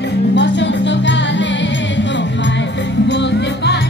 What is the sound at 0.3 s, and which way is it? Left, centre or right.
Music, left.